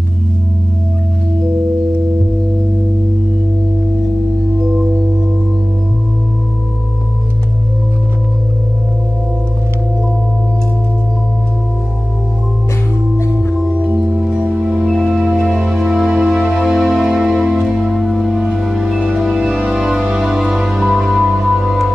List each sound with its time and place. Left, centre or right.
13.7 s music: right
14.0 s music: centre